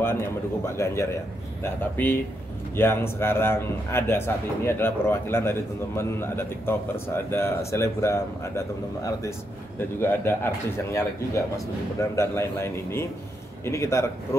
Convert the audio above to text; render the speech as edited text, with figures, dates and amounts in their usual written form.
Yang mendukung Pak Ganjar ya. Nah, tapi yang sekarang ada saat ini adalah perwakilan dari teman-teman, ada TikTokers, ada selebgram, ada teman-teman artis, dan juga ada artis yang nyalek juga, Mas Budi Perdana dan lain-lain ini. Ini kita rekrut.